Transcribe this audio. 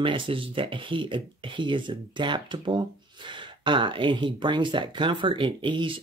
Message that he is adaptable, and he brings that comfort and ease.